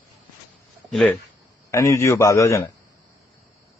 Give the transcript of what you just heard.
ညီလေး NUG ကိုဘာပြောချင်လဲ။